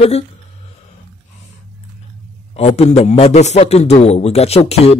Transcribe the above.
Nigga. Open the motherfucking door. We got your kid,